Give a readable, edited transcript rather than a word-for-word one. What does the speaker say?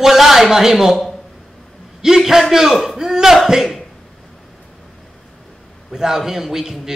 Walay mahimo. Ye can do nothing. Without Him, we can do.